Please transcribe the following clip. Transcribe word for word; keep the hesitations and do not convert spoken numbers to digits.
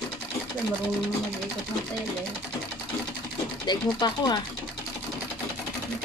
Ito, marunong na mag-ikot ng tele. Daig mo pa ako ah.